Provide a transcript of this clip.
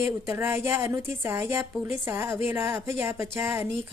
uttarāya anudisāya purisā averā abyāpajjhā anīghā.